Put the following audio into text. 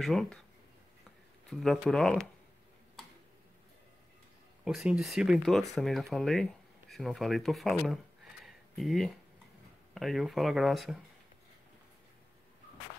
Junto. Tudo da Turola. Ossinho de ciba em todos, também já falei. Se não falei, tô falando. E aí eu falo grossa.